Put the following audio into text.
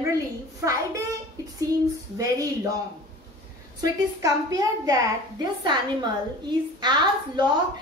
Generally, Friday it seems very long. So it is compared that this animal is as long.